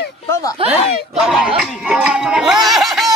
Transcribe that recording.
Toba. Toba.